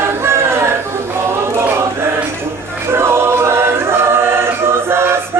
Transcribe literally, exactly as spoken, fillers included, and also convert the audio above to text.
Венгерку молоденьку, про венгерку.